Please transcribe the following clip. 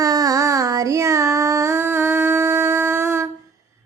Arya.